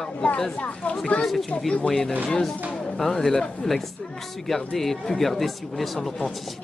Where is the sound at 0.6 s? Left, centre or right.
Left.